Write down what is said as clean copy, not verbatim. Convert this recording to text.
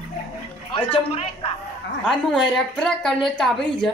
Ay, mujer, preka ne tabilla.